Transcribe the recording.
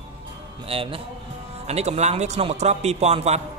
អែមណាអានេះកម្លាំងវាក្នុងមួយគ្រាប់2000វ៉ាត់។